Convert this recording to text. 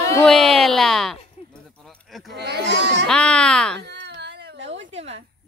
Huela. Ah. La última.